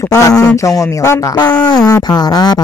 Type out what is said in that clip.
같은 경험이었다. 빰빠라 바라.